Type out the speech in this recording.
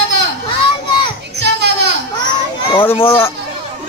போதும் போதும்.